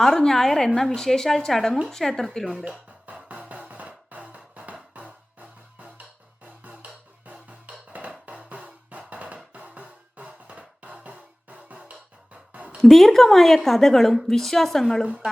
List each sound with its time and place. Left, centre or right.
0.0 s speech: centre
2.4 s speech: centre
3.1 s music: right
11.8 s sigh: right
12.8 s a woman's voice: centre